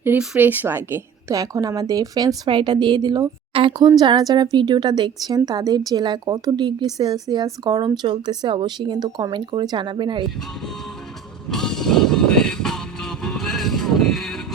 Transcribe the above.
Refresh লাগে। তো এখন আমাদের ফ্রেঞ্চ ফ্রাইটা দিয়ে দিল। এখন যারা যারা ভিডিওটা দেখছেন তাদের জেলায় কত ডিগ্রি সেলসিয়াস গরম চলতেছে অবশ্যই কিন্তু কমেন্ট করে জানাবেন। আর।